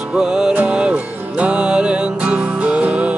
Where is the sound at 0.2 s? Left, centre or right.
Centre.